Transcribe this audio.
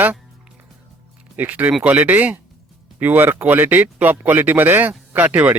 Extreme quality, pure quality, top क्वालिटीमध्ये Kathiawadi.